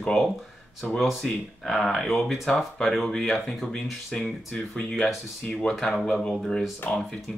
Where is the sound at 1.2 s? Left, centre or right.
Centre.